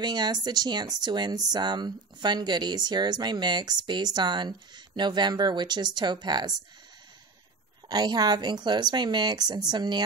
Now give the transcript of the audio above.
Giving us the chance to win some fun goodies. Here is my mix based on November, which is Topaz. I have enclosed my mix and some nail.